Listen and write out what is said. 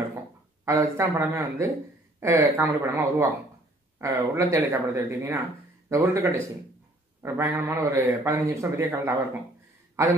இருக்கும். அதை வச்சு தான் படமே வந்து காமெடி படமாக உருவாகும். உள்ளத்தை அள்ளித்தா படத்தை எடுத்துக்கிட்டிங்கன்னா இந்த உருட்டுக்கட்டை சீன் ஒரு பயங்கரமான ஒரு 15 நிமிஷம் பெரிய கலந்தாக இருக்கும். அது.